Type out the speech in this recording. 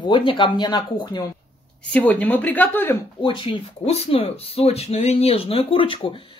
Сегодня ко мне на кухню. Сегодня мы приготовим очень вкусную, сочную и нежную курочку.